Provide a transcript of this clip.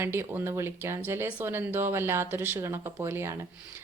വേണ്ടി ഒന്ന് വിളിക്കണം. ചില ദിവസം എന്തോ വല്ലാത്തൊരു ക്ഷീണമൊക്കെ പോലെയാണ്.